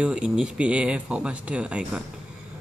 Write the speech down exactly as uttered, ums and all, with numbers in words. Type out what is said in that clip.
In this P A F Hulkbuster, I got.